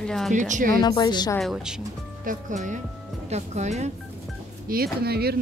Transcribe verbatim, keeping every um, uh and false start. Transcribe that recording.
Гирлянда. Но она большая очень. Такая, такая. И это, наверное,